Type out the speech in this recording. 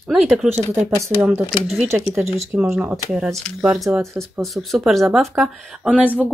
No i te klucze tutaj pasują do tych drzwiczek i te drzwiczki można otwierać w bardzo łatwy sposób. Super zabawka. Ona jest w ogóle